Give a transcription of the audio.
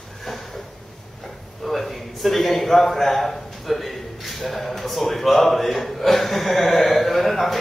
สวัสดี สวัสดีกันอีกรอบครับ สวัสดีนะฮะ สวัสดีครับวันนี้ จะไม่ต้องทำ